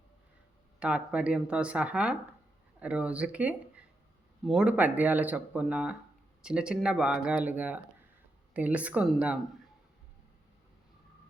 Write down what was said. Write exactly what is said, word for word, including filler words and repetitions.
తాత్పర్యంతో సహా రోజుకి మూడు పద్యాల చొప్పున చిన్న చిన్న భాగాలుగా తెలుసుకుందాం.